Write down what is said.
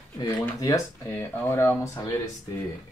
Buenos días. Ahora vamos a ver.